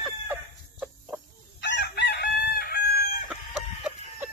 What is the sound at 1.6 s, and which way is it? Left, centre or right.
Chicken, left.